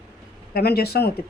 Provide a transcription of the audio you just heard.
Lemon ஜூஸும் ஊற்றி.